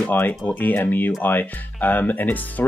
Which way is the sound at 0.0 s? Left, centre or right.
Left.